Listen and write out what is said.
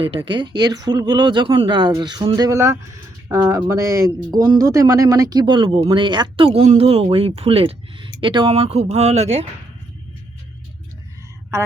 এটাকে। এর ফুলগুলো যখন সন্ধেবেলা মানে গন্ধতে মানে মানে কি বলবো, মানে এত গন্ধ এই ফুলের, এটাও আমার খুব ভালো লাগে। আর।